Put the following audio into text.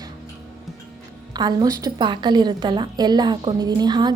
Almost ಪ್ಯಾಕಲ್ಲಿ ಇರುತ್ತಲ್ಲ, ಎಲ್ಲ ಹಾಕ್ಕೊಂಡಿದ್ದೀನಿ. ಹಾಗೆ.